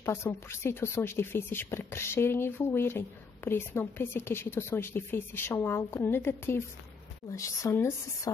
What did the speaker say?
Passam por situações difíceis para crescerem e evoluírem. Por isso, não pensem que as situações difíceis são algo negativo. Elas são necessárias.